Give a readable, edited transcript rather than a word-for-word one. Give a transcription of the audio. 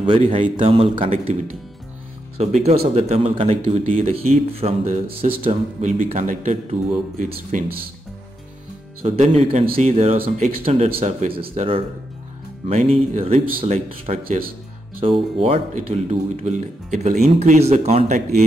Very high thermal conductivity. So because of the thermal conductivity, the heat from the system will be conducted to its fins. So then you can see there are some extended surfaces. There are many ribs like structures. So what it will do, it will increase the contact